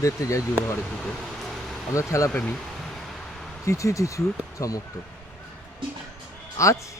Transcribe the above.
দেখতে যাই যুবভারতীতে। আমরা খেলাপ্রেমী, কিছু কিছু সমর্থক। আজ।